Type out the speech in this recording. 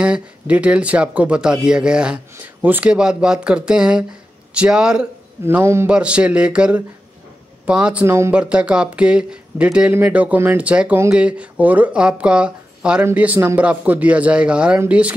हैं, डिटेल से आपको बता दिया गया है। उसके बाद बात करते हैं 4 नवंबर से लेकर 5 नवंबर तक आपके डिटेल में डॉक्यूमेंट चेक होंगे और आपका RMDS number आपको दिया जाएगा। RMDS।